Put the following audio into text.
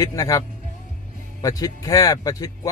นะครับ ประชิดแคบประชิดกว้าง